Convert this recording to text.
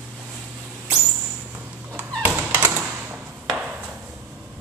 (no speech)